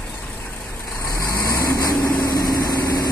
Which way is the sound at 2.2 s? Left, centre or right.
Left.